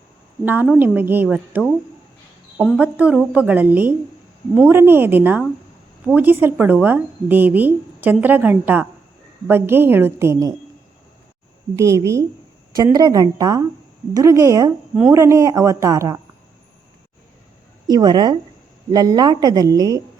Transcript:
ನಾನು ನಿಮಗೆ ಇವತ್ತು 9 ರೂಪಗಳಲ್ಲಿ ಮೂರನೆಯ ದಿನ ಪೂಜಿಸಲ್ಪಡುವ ದೇವಿ ಚಂದ್ರಘಂಟ ಬಗ್ಗೆ ಹೇಳುತ್ತೇನೆ. ದೇವಿ ಚಂದ್ರಘಂಟ ದುರ್ಗೆಯ ಮೂರನೆಯ ಅವತಾರ. ಇವರ ಲಲ್ಲಾಟದಲ್ಲಿ.